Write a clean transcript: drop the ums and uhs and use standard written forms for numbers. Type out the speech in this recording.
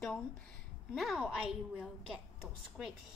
Now I will get those grapes.